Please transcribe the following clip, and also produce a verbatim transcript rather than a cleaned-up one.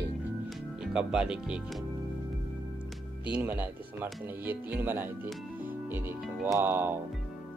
ये कप वाले केक हैं, तीन बनाए थे समर्थ ने, ये तीन बनाए थे। ये देखिए, वाह।